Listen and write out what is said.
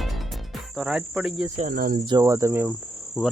તો રાત પડી ગઈ છે અને જોવા તમે.